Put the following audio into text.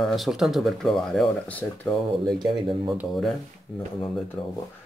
Soltanto per provare. Ora se trovo le chiavi del motore, no, non le trovo.